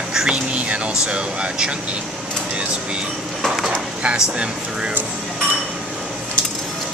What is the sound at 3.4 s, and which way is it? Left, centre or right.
Speech, centre.